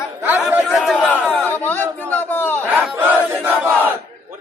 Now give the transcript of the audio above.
జిందాబాద్.